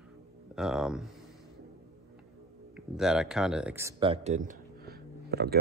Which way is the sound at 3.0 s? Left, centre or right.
Centre.